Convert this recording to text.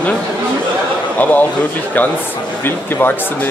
Aber auch wirklich ganz wild gewachsene.